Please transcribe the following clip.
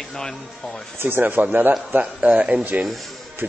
895. 695. Now that engine